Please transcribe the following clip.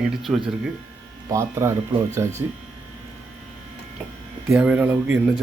இடித்து வச்சுருக்கு. பாத்திரம் அடுப்பில் வச்சாச்சு. தேவையான அளவுக்கு எண்ணெய்.